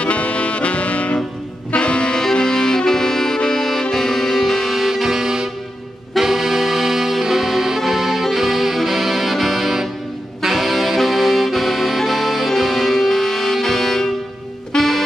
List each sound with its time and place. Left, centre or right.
0.0 s music: left; by 5.5 s centre
6.1 s saxophone: centre
10.4 s music: centre